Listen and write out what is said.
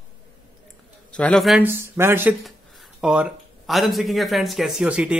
So hello friends, मैं हर्षित और आज हम सीखेंगे friends Casio CT।